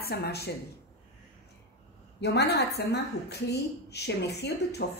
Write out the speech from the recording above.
העצמה שלי. יומן העצמה הוא כלי שמכיל בתוכו.